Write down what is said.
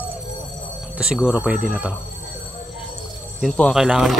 Ito siguro pwede na to. Yun po ang kailangan.